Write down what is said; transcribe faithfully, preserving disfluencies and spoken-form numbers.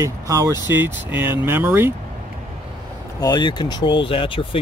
Power seats and memory. All your controls at your fingertips.